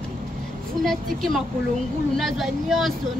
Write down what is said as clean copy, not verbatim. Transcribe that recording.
Funa tiki makolo ngulu, nazwa nyonso.